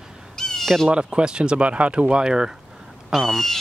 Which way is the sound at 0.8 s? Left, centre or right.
Right.